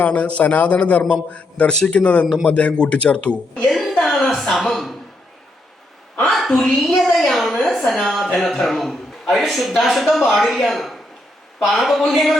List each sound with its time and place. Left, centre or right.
0.0 s a man's voice: left
3.7 s a sound: centre
6.3 s a woman's voice: centre